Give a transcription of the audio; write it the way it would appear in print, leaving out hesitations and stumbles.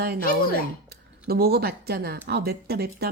나오는 너 먹어봤잖아. 아, 맵다 맵다.